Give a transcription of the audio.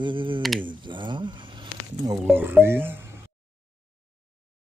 Da. Na wuria.